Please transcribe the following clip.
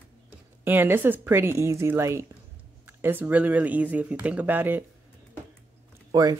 And this is pretty easy. Like, it's really, really easy if you think about it, or if